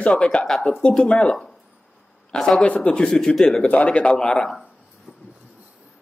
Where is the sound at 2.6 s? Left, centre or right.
Left; by 3.6 s centre.